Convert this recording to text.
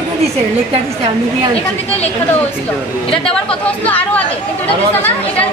দিছে, লেখা দিছে, আমি দিয়ে আনছি। এখান থেকে লেখা দেওয়া হয়েছিল, এটা দেওয়ার কথা হচ্ছিল আরো আগে, কিন্তু এটা দিছে না। এটা।